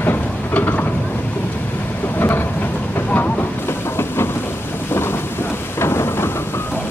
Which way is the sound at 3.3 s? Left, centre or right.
Left.